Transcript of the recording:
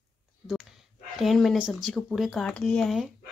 Friend, मैंने सब्जी को पूरे काट लिया है।